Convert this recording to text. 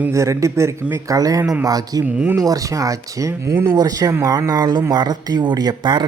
இவங்க ரெண்டு பேருக்குமே கல்யாணம் ஆகி 3 வருஷம் ஆச்சு. 3 வருஷம் ஆனாலும் அரத்தியோடைய பேரண்ட்.